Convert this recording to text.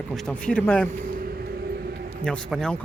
Jakąś tam firmę, miał wspaniałą